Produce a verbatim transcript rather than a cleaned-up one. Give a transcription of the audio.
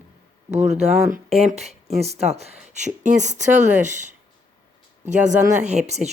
Buradan app install. Şu installer yazanı hep seçiyorum.